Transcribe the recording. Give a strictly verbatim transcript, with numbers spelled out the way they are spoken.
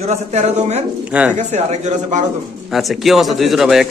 জোড়া আছে তেরো দমের, হ্যাঁ। ঠিক আছে, আরেক জোড়া আছে বারো দমের। আচ্ছা, কি অবস্থা দুই জোড়া ভাই?